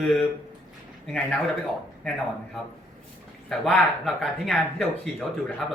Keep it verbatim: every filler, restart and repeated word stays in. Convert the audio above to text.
ยังไงน้ำก็จะไม่ออกแน่นอนนะครับ แต่ว่าสำหรับการใช้งานที่เราขี่รถอยู่นะครับ